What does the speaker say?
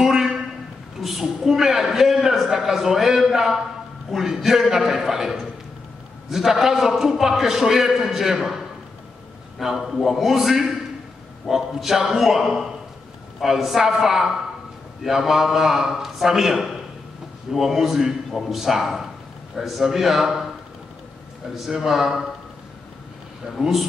Tusukume ajenda zitakazoenda kulijenga taifa letu, zitakazotupa kesho yetu njema, na uamuzi wa kuchagua falsafa ya Mama Samia ni uamuzi wa busara. Rais Samia alisema naruhusu.